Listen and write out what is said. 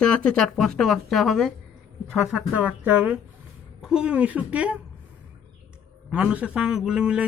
আছে, 4-5টা বাচ্চা হবে, 6-7টা বাচ্চা হবে। খুবই মিশুকে, মানুষের সঙ্গে গুলে মিলে।